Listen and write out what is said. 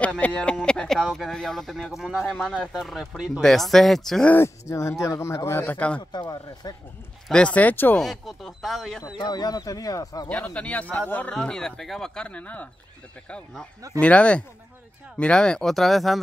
Me dieron un pescado que ese diablo tenía como una semana de estar refrito. Desecho. Ay, yo no entiendo cómo se comía el pescado. Estaba reseco. Desecho. Seco, tostado, ya se Tostado, ya no tenía sabor. Ya no tenía sabor, nada, ni despegaba carne, nada de pescado. No. Mira, ve. Mira, ve, otra vez Sandra.